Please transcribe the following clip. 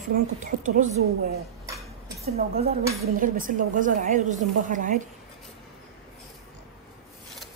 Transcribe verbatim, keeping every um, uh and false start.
ممكن تحط رز وبسله وجزر، رز من غير بسلة وجزر عادي، رز مبهر عادي.